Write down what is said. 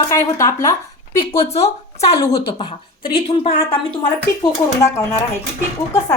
काय होतं आपला पिकोचं चालू होतं पहा. तर इथून पहा, आता मी तुम्हाला पिको करून दाखवणार आहे की पिको कसा.